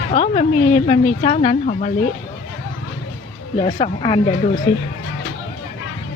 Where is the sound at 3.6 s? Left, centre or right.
Centre.